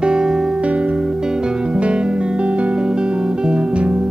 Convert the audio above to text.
(no speech)